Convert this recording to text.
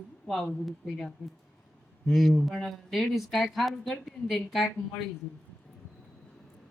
આવું બધું કર્યા કરે. પણ લેડીઝ કાંઈક સારું કરતી ને તેને કાંઈક મળી જાય.